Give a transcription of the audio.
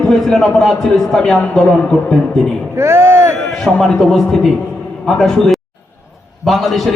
হয়েছিলেন, অপরাধ ছিল ইসলামী আন্দোলন করতেন তিনি। সম্মানিত উপস্থিতি, আমরা শুধু বাংলাদেশের।